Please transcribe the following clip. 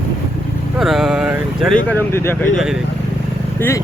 અરે, જરી કદમથી દેખાઈ જાય રે. ઈ.